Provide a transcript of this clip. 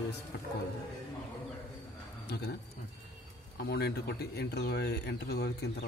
వేసి పట్టుకోవాలి, ఓకేనా? అమౌంట్ ఎంటర్ కొట్టి ఎంటర్ కొట్టిన తర్వాత.